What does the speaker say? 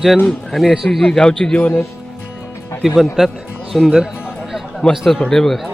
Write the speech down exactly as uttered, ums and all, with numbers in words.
जन आणि अशी जी गावची जेवण आहेत ती बनतात. सुंदर मस्त स्पॉट आहे बघा.